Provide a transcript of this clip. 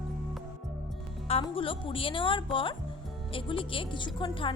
আমগুলো পুড়িয়ে নেওয়ার পর এগুলিকে কিছুক্ষণ ঠান্ডা।